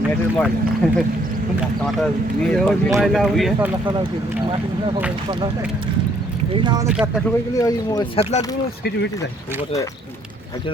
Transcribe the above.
নেটের ময়লা রাস্তা মাথা দিয়ে ওই ময়লা চলা চলা মাটি চলা। এই না আমাদের গাত্তা শুকিয়ে গেলে ওই সেতলা দূর ফিটে ফিটে যায়।